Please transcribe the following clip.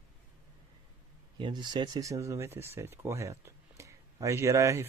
507, 697, correto. Aí gerar.